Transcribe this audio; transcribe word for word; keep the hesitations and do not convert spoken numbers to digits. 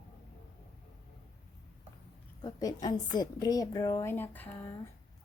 ก็เป็นอันเสร็จเรียบร้อยนะคะ